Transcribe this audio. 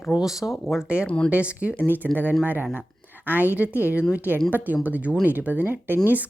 Rousseau, Voltaire, മൊണ്ടേസ്ക്യൂ എന്നീ ചിന്തകന്മാരാണ്. 1789 June 20-ന് tennis.